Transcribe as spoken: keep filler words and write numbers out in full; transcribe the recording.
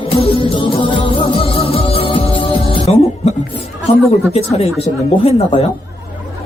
어? 한복을 곱게 차려입으셨네. 뭐 했나봐요?